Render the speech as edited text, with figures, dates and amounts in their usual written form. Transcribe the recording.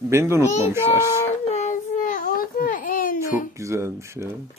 Beni de unutmamışlar. Çok güzelmiş ya.